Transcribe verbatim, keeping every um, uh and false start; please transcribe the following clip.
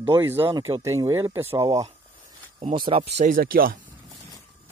Dois anos que eu tenho ele, pessoal, ó. Vou mostrar pra vocês aqui, ó.